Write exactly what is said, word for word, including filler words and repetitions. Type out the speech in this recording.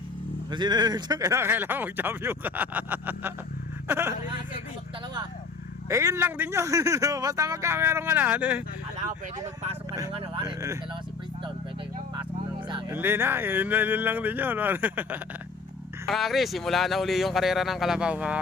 Kasi na kailangan, kailangan mag-champion ka. Dalawa. Eh, yun lang din yun. Basta magka meron ka na. Ano eh. Alam ko, pwede magpasok pa ng ano, pare. Dalawa si Bridgestone, pwede magpasok ng isa. Hindi na, yun, yun lang din yun. Mga kaagri, simula na uli yung karera ng Kalabaw, mga.